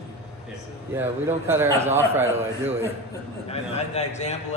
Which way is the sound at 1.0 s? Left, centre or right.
Centre.